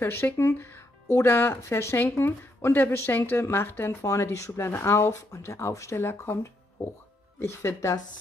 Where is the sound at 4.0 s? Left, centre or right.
Left.